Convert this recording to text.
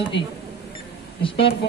Score po.